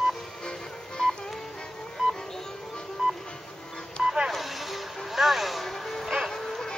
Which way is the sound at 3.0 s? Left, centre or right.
Centre.